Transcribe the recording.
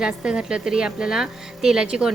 जास्त घातलं तरी आपल्याला तेलाची.